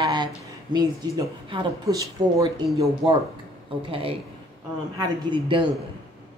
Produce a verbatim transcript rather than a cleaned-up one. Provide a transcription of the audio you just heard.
Means, you know, how to push forward in your work, okay? Um, how to get it done.